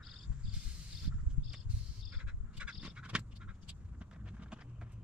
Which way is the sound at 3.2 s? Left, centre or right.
Right.